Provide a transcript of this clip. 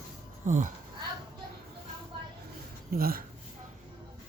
Oh. Di ba?